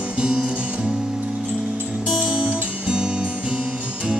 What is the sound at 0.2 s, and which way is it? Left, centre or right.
Music, right.